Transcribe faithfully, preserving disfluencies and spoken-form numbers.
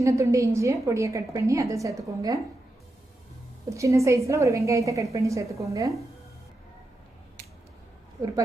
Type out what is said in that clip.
சின்ன துண்டு இஞ்சியை பொடியை கட் பண்ணி அதை சேர்த்துக்கோங்க. ஒரு சின்ன சைஸில் ஒரு வெங்காயத்தை கட் பண்ணி சேர்த்துக்கோங்க. ஒரு.